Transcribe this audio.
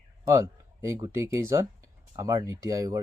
হ'ল, এই গোটেইকেইজন আমাৰ নীতি আয়োগৰ।